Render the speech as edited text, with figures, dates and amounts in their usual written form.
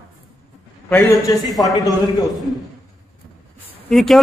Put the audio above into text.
Price వచ్చేసి 40,000కి వస్తుంది. ఇది కేవలం.